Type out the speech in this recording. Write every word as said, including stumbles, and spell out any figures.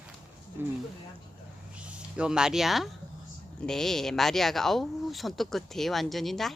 음. 요 마리아. 네, 마리아가 어우, 손톱 끝에 완전히 날.